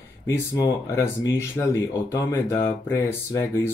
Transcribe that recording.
Mi smo razmišljali o tome da pre svega